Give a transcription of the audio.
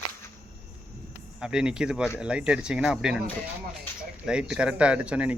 அப்படியே நிற்கிது பார்த்து. லைட் அடிச்சிங்கன்னா அப்படியே நின்றும். லைட்டு கரெக்டாக அடித்தோன்னே.